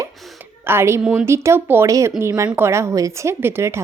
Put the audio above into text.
আর এই মন্দিরটাও পরে নির্মাণ করা হয়েছে, ভেতরে।